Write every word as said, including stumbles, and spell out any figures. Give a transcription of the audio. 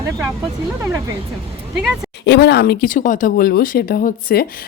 প্রাপ্য ছিল, তোমরা পেয়েছো, ঠিক আছে। এবার আমি কিছু কথা বলবো, সেটা হচ্ছে।